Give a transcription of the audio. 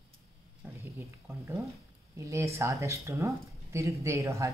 ನೋಡಿ, ಹೀಗೆ ಇಟ್ಕೊಂಡು ಈ ಲೇಸ್ ಆದಷ್ಟು ತಿರುಗದೆ ಇರೋ ಹಾಗೆ.